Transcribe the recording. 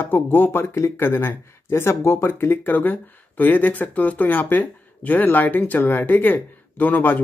आपको गो पर क्लिक कर देना है। जैसे आप गो पर क्लिक करोगे तो ये देख सकते हो दोस्तों यहाँ पे जो है लाइटिंग चल रहा है, ठीक है, दोनों बाजू।